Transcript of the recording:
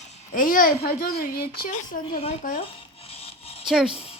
AI 발전을 위해 cheers 한잔 할까요? Cheers.